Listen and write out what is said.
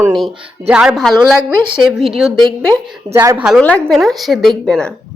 নেই। যার ভালো লাগবে সে ভিডিও দেখবে, যার ভালো লাগবে না সে দেখবে না।